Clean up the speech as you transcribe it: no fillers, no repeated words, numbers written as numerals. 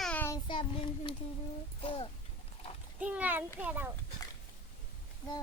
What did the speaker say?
સાબુન ઢીંગલાને ફેરાવ.